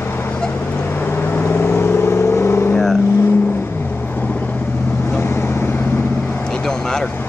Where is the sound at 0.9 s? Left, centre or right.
Left.